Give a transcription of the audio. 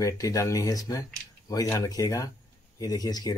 Battery डालनी है इसमें, वही ध्यान रखिएगा। ये देखिए इसकी।